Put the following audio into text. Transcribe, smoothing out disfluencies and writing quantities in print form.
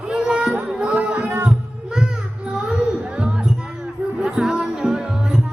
ให้ร่ำรวย มากล้น กันทุกๆคนนะครับ